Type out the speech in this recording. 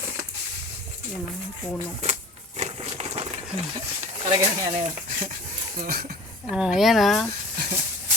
Yan ang puno. Talagang yan yun. Ah, yan ah.